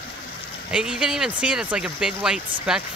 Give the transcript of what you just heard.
You can even see it. It's like a big white speck.